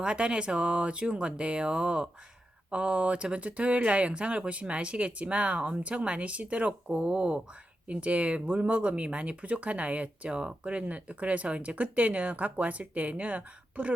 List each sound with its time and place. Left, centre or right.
0.0 s speech: right